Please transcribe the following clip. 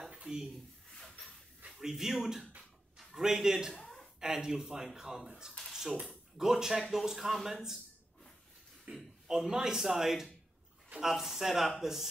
Being reviewed, graded, and you'll find comments. So go check those comments. On my side, I've set up the